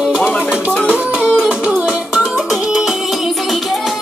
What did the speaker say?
One of my favorite tunes.